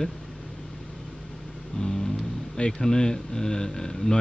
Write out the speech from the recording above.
এখানে।